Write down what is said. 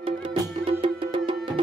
(no speech)